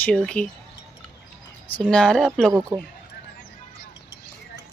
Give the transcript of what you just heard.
की। सुनने आ रहा है आप लोगों को?